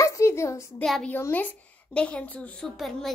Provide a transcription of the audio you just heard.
Más videos de aviones, dejen su super mega.